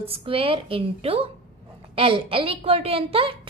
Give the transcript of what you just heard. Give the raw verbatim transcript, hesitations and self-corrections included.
Square into L. L equal to ఎంత?